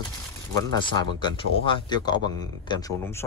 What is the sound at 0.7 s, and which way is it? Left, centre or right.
Speech, right.